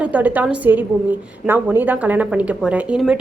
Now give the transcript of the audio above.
தடுத்தாலும் சரி பூமி, நான் உன்னை தான் கல்யாணம் பண்ணிக்க போறேன். இனிமேட்டு.